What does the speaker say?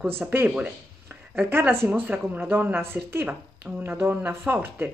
Consapevole. Carla si mostra come una donna assertiva, una donna forte.